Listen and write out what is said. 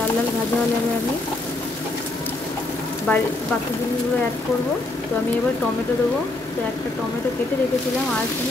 লাল লাল ভাজা হলে আমি বাকি জিনিসগুলো অ্যাড করব। তো আমি এবার টমেটো দেবো। তো একটা টমেটো কেটে রেখেছিলাম, আর।